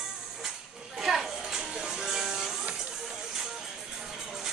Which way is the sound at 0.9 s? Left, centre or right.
Centre.